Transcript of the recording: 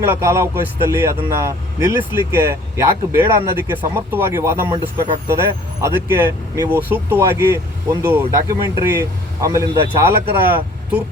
ಕಾಲಾವಕಾಶದಲ್ಲಿ ಅದನ್ನು ನಿಲ್ಲಿಸಲಿಕ್ಕೆ ಯಾಕೆ ಬೇಡ ಅನ್ನೋದಕ್ಕೆ ಸಮರ್ಥವಾಗಿ ವಾದ ಮಂಡಿಸಬೇಕಾಗ್ತದೆ. ಅದಕ್ಕೆ ನೀವು ಸೂಕ್ತವಾಗಿ ಒಂದು ಡಾಕ್ಯುಮೆಂಟ್ರಿ, ಆಮೇಲಿಂದ ಚಾಲಕರ ತುರ್ತು.